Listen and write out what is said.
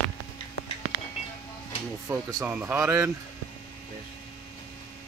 We'll focus on the hot end.